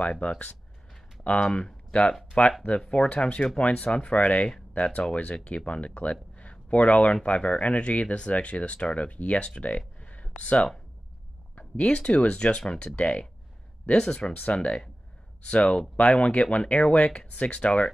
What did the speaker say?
$5. Got the 4 times fuel points on Friday. That's always a coupon to clip. $4 and 5-hour energy. This is actually the start of yesterday. So, these two is just from today. This is from Sunday. So, buy one, get one Airwick, $6.